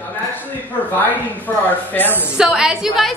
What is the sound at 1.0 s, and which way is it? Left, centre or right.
A woman's voice, left.